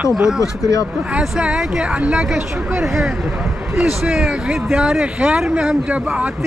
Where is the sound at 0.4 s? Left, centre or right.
Left.